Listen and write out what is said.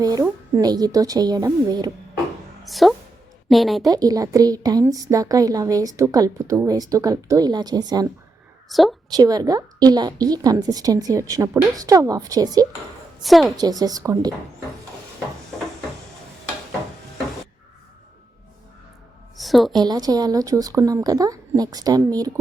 వేరు, నెయ్యితో చేయడం వేరు. సో నేనైతే ఇలా 3 టైమ్స్ దాకా ఇలా వేస్తూ కలుపుతూ వేస్తూ కలుపుతూ ఇలా చేశాను. సో చివరిగా ఇలా ఈ కన్సిస్టెన్సీ వచ్చినప్పుడు స్టవ్ ఆఫ్ చేసి సర్వ్ చేసేసుకోండి. సో ఎలా చేయాలో చూసుకున్నాం కదా. నెక్స్ట్ టైం మీరు